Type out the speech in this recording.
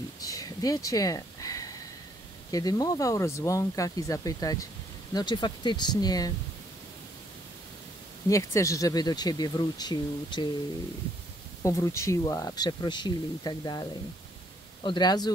Wiecie, kiedy mowa o rozłąkach i zapytać, no czy faktycznie nie chcesz, żeby do ciebie wrócił, czy powróciła, przeprosili i tak dalej. Od razu.